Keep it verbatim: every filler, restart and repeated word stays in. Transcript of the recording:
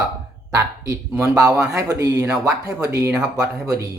ตัดอิฐมวลเบาให้พอดีนะวัดให้พอดีนะครับ วัดให้พอดี